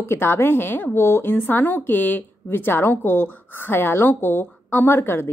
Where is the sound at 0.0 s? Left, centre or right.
Left.